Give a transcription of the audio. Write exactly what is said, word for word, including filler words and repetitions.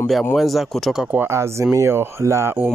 Mgombea mwenza kutoka kwa Azimio la.